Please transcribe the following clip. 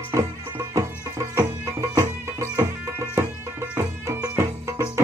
(no speech)